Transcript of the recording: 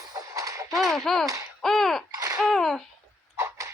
Ha ha. Aa, aa.